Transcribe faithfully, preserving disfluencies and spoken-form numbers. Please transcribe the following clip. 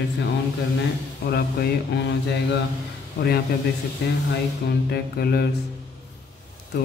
से ऑन करना है और आपका ये ऑन हो जाएगा। और यहाँ पे आप देख सकते हैं high contact colours. तो।